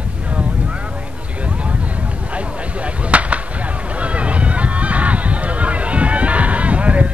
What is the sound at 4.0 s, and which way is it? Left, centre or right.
Honk, right.